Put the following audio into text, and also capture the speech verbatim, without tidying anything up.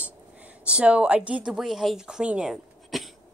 So I did the way how you clean it.